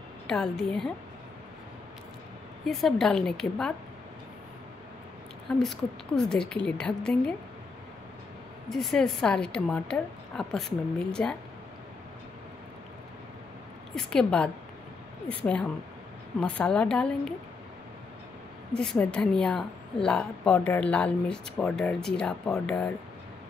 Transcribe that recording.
डाल दिए हैं। ये सब डालने के बाद हम इसको कुछ देर के लिए ढक देंगे, जिससे सारे टमाटर आपस में मिल जाएं। इसके बाद इसमें हम मसाला डालेंगे, जिसमें धनिया पाउडर, लाल मिर्च पाउडर, जीरा पाउडर,